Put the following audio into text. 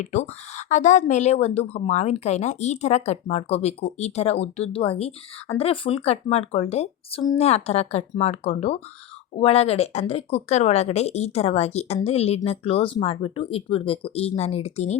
ಇಟ್ಟು ಅದಾದಮೇಲೆ ಒಂದು ಮಾವಿನಕಾಯಿನ ಈ ಥರ ಕಟ್ ಮಾಡ್ಕೋಬೇಕು. ಈ ಥರ ಉದ್ದುದ್ದವಾಗಿ, ಅಂದರೆ ಫುಲ್ ಕಟ್ ಮಾಡ್ಕೊಳ್ದೆ ಸುಮ್ಮನೆ ಆ ಥರ ಕಟ್ ಮಾಡಿಕೊಂಡು ಒಳಗಡೆ, ಅಂದರೆ ಕುಕ್ಕರ್ ಒಳಗಡೆ ಈ ಥರವಾಗಿ, ಅಂದರೆ ಲಿಡ್ನ ಕ್ಲೋಸ್ ಮಾಡಿಬಿಟ್ಟು ಇಟ್ಬಿಡಬೇಕು. ಈಗ ನಾನು ಇಡ್ತೀನಿ.